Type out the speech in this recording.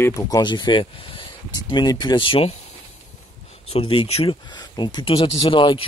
Pour quand j'ai fait petite manipulation sur le véhicule. Donc plutôt satisfait de la.